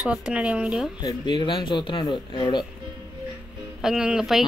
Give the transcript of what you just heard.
చూస్తున్నాడు ఏమో. హెడ్ బీగడానికి చూస్తున్నాడు ఎవడో. పైకి.